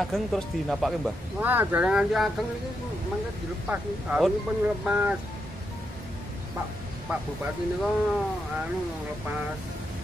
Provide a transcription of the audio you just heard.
Ageng terus dinapake, Mbah? Wah, dereng nganti ageng iki mangke dilepas iki. Oh. Ini pun lepas. Pak Bupati niku anu lepas.